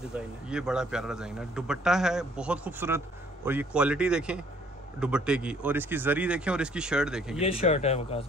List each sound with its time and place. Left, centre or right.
0.1 s speech: centre
7.3 s speech: centre